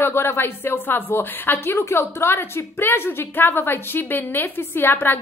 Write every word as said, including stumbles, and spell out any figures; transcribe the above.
Agora vai ser o favor. Aquilo que outrora te prejudicava vai te beneficiar para a